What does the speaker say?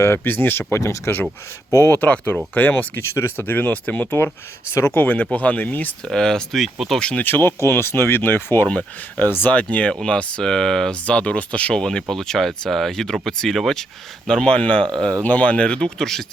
Пізніше потім скажу. По трактору КМовський 490 мотор, 40-й непоганий міст, стоїть потовщений чулок конусновідної форми. Заднє у нас ззаду розташований, получається, гідропідсилювач, нормальний редуктор.